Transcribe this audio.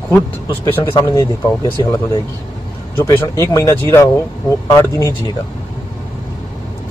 खुद उस पेशेंट के सामने नहीं देख पाओगे, ऐसी हालत हो जाएगी। जो पेशेंट एक महीना जी रहा हो वो 8 दिन ही जिएगा।